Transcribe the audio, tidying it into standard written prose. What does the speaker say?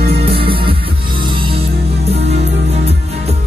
(no speech)